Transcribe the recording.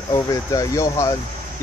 Over at Johan.